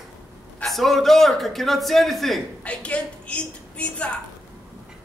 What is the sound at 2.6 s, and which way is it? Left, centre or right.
A woman's voice, centre.